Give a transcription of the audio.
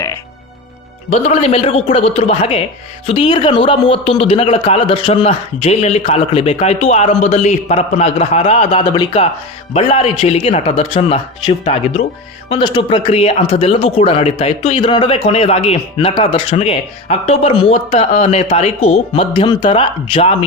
ಬಂಧುಗಳು, ನಿಮ್ಮೆಲ್ಲರಿಗೂ ಕೂಡ ಗೊತ್ತಿರುವ ಹಾಗೆ ಸುದೀರ್ಘ 131 ದಿನಗಳ ಕಾಲ ದರ್ಶನ್ ಜೈಲಿನಲ್ಲಿ ಕಾಲ ಕಳಿಬೇಕಾಯಿತು. ಆರಂಭದಲ್ಲಿ ಪರಪ್ಪನ ಅಗ್ರಹಾರ, ಅದಾದ ಬಳಿಕ ಬಳ್ಳಾರಿ ಜೈಲಿಗೆ ನಟ ದರ್ಶನ್ ಶಿಫ್ಟ್ ಆಗಿದ್ರು. ಒಂದಷ್ಟು ಪ್ರಕ್ರಿಯೆ ಅಂಥದ್ದೆಲ್ಲವೂ ಕೂಡ ನಡೀತಾ ಇತ್ತು. ಇದರ ನಡುವೆ ಕೊನೆಯದಾಗಿ ನಟ ದರ್ಶನ್ಗೆ ಅಕ್ಟೋಬರ್ 30ನೇ ತಾರೀಕು ಮಧ್ಯಂತರ ಜಾಮೀನು.